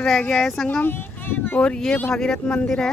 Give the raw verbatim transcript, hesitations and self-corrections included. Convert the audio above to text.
रह गया है संगम। और ये भागीरथ मंदिर है।